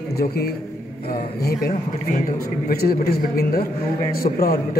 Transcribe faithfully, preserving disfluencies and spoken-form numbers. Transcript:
जो कि यहीं पे ना, which is which is between the supra orbital.